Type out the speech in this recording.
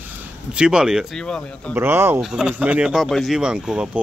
Cibalije? Cibalija, tako. Bravo, pa viš, meni je baba iz Ivankova.